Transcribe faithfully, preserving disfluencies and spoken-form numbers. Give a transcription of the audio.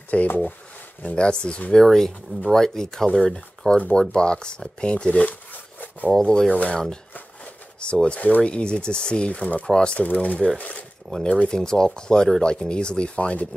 table, and that's this very brightly colored cardboard box. I painted it all the way around, so it's very easy to see from across the room. When everything's all cluttered, I can easily find it.